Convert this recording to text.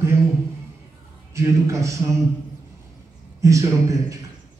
Papel de educação em seropédica.